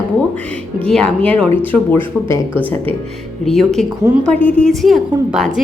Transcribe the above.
গিয়ে আমি আর অরিত্র বসবো ব্যাগ গোছাতে। রিওকে ঘুম পাড়িয়ে দিয়েছি, এখন বাজে।